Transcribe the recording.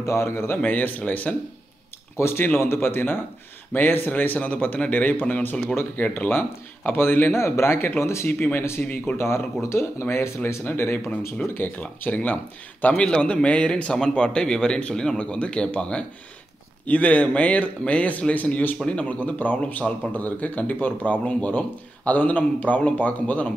ஆறுங்கிறத mayors relation. கொஸ்டினில் வந்து பார்த்தீங்கன்னா மேயர்ஸ் ரிலேஷன் வந்து பார்த்தீங்கன்னா டிரைவ் பண்ணுங்கன்னு சொல்லி கூட கேட்டுடலாம். அப்போ அது இல்லைன்னா ப்ராக்கெட்டில் வந்து Cp minus Cv equal to ஆர்னு கொடுத்து அந்த மேயர்ஸ் ரிலேஷனை டிரைவ் பண்ணுங்கன்னு சொல்லி கூட கேட்கலாம். சரிங்களா? தமிழில் வந்து மேயரின் சமன்பாட்டை விவரின்னு சொல்லி நம்மளுக்கு வந்து கேட்பாங்க. இது mayors relation use பண்ணி நம்மளுக்கு வந்து ப்ராப்ளம் சால்வ் பண்ணுறதுக்கு கண்டிப்பாக ஒரு ப்ராப்ளம் வரும். அதை வந்து நம்ம ப்ராப்ளம் பார்க்கும்போது நம்ம